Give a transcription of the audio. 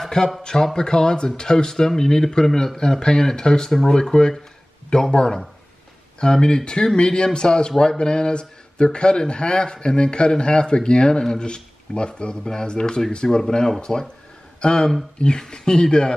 Cup chopped pecans and toast them. You need to put them in a pan and toast them really quick. Don't burn them. You need 2 medium-sized ripe bananas. They're cut in half and then cut in half again. And I just left the bananas there so you can see what a banana looks like. You need